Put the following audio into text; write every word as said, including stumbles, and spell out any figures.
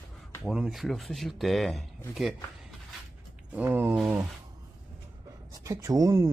원음 출력 쓰실 때 이렇게 어 스펙 좋은.